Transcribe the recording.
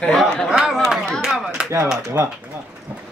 क्या बात है, वाह।